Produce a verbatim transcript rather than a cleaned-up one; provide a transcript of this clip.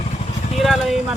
తీరాలని.